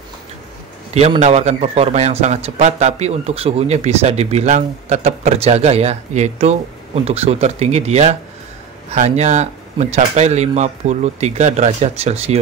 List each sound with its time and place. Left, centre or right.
0.9 s a man's voice: right